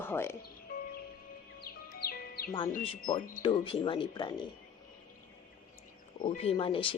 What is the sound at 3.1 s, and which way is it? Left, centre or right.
Speech, left.